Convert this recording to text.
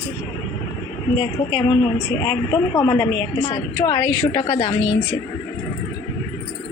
দেখো কেমন হয়েছে, একদম কমা দামি একটা শাড়ি, মাত্র 250 টাকা দাম নিয়েছে।